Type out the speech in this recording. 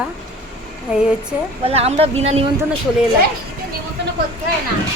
এই হচ্ছে। বলে আমরা বিনা নিমন্ত্রণে চলে এলাম। নিমন্ত্রণ করতে হয় না।